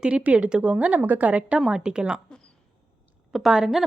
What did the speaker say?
திருப்பி எடுத்துக்கோங்க, நமக்கு கரெக்டாக மாட்டிக்கலாம். இப்போ பாருங்கள்,